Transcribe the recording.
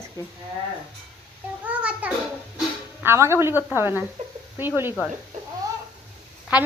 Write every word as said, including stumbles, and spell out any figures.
আজকে। আমাকে হোলি করতে হবে না, তুই হোলি কর।